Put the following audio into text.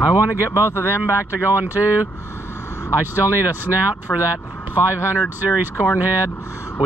I want to get both of them back to going too. I still need a snout for that 500 series cornhead.